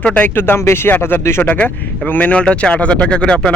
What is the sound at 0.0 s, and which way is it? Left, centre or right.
Speech, left.